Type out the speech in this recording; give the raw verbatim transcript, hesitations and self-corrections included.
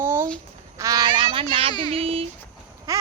আর আমার নাতনি। হ্যাঁ।